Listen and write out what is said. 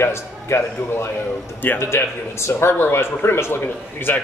Guys got at Google I/O, the dev units. So hardware-wise, we're pretty much looking at exactly.